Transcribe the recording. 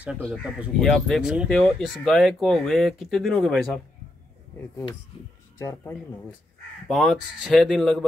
Set हो जाता है पशु। ये आप देख सकते हो इस गाय को हुए कितने दिन हो गए भाई साहब? 4-5 दिन हो गए। 5-6 दिन लगभग।